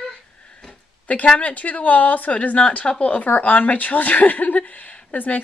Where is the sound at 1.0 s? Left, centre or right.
Left.